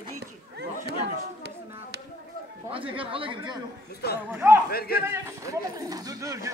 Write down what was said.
Hadi gel, hala gel, gel. Ver gel. Dur, dur, gel.